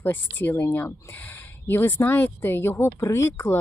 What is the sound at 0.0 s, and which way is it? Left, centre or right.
Speech, left.